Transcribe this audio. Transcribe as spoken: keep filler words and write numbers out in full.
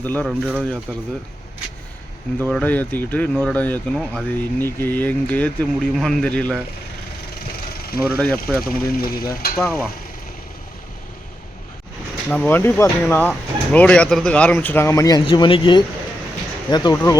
இதில் ரெண்டு இடம் ஏற்றுறது. இந்த ஒரு இடம் ஏற்றிக்கிட்டு இன்னொரு இடம் ஏற்றணும். அது இன்றைக்கி எங்கே ஏற்ற முடியுமான்னு தெரியல. இன்னொரு இடம் எப்போ ஏற்ற முடியும்னு தெரியல, பார்க்கலாம். நம்ம வண்டி பார்த்தீங்கன்னா லோடு ஏற்றுறதுக்கு ஆரம்பிச்சிட்டாங்க. மணி அஞ்சு மணிக்கு ஏற்ற விட்ருக்கோம்.